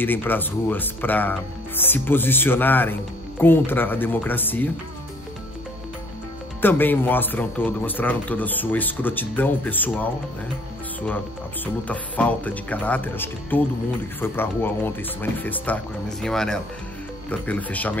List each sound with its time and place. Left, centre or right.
0.0 s speech: centre
6.6 s speech: centre
11.6 s speech: centre